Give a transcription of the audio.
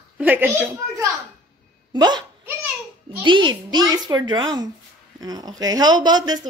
Like a drum. For drum. Ba? D. D is for drum. Ah, okay. How about this?